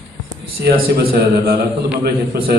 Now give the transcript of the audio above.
Siyasi meselelerle alakalı, memleket meseleleri.